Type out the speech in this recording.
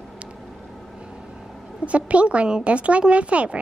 It's a pink one, just like my favorite.